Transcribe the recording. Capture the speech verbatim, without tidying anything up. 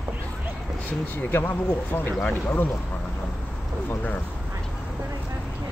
生气，干嘛不给我放里边？里边都暖和啊，我放这儿。